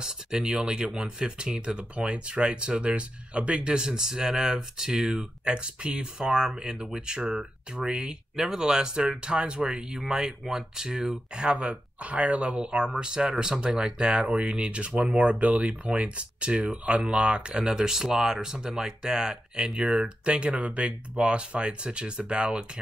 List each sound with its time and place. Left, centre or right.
0.0 s speech: centre
15.4 s speech: right
19.8 s speech: centre
20.2 s speech: right